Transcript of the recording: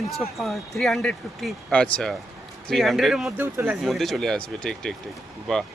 350। আচ্ছা, 300-এর মধ্যেও চলে আসবে। মধ্যে চলে আসবে, ঠিক ঠিক ঠিক, বাহ।